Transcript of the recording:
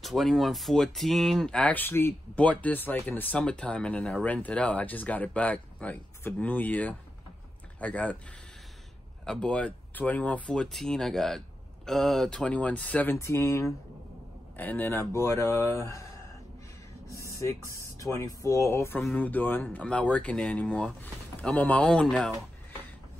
2114. I actually bought this like in the summertime and then I rented out. I just got it back like for the new year. I bought 2114. I got 2117, and then I bought 624, all from New Dawn. I'm not working there anymore. I'm on my own now.